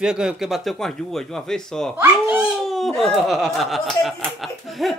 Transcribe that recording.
Ganhou, porque bateu com as duas, de uma vez só. Não, você disse que.